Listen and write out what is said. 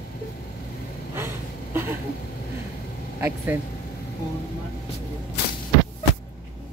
Axel.